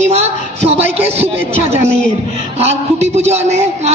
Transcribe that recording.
সবাইকে শুভেচ্ছা জানাই। আর খুঁটি পুজো আনে।